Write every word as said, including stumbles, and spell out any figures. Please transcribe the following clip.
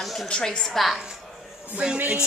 Can trace back. For me,